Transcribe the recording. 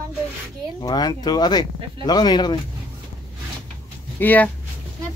Skin. One, two, ate. Look at me, look at me. Iya.